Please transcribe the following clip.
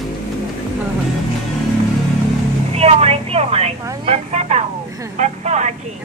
Siomay, siomay, bakso tahu, bakso aci.